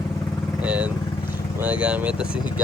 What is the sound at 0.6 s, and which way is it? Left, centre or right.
Speech, centre.